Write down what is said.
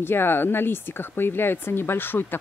На листиках появляется небольшой